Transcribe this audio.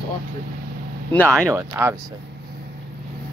Archery. No, I know it, obviously.